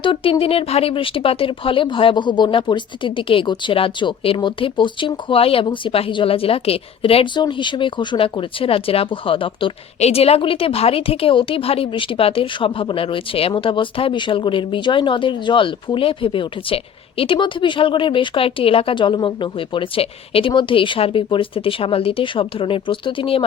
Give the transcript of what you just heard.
গত 3 দিনের ভারী বৃষ্টিপাতের ফলে ভয়াবহ বন্যা পরিস্থিতির দিকে এগোচ্ছে রাজ্য। এর মধ্যে পশ্চিম খোয়াই এবং সিপাহীজলা জেলাকে রেড জোন হিসেবে ঘোষণা করেছে রাজ্যের আবহাওয়া দপ্তর। এই জেলাগুলিতে ভারী থেকে অতি ভারী বৃষ্টিপাতের সম্ভাবনা রয়েছে। এমতাবস্থায় বিশালগড়ের বিজয় নদের জল ফুলে ফেঁপে উঠেছে। ইতিমধ্যে বিশালগড়ের বেশ কয়েকটি এলাকা জলমগ্ন হয়ে পড়েছে। ইতিমধ্যেই সার্বিক পরিস্থিতি সামাল দিতে সব ধরনের প্রস্তুতি নিয়ে।